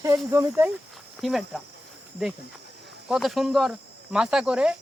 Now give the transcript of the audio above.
সেই জমিতেই সিমের ট্রাপ। দেখুন কত সুন্দর মাচা করে।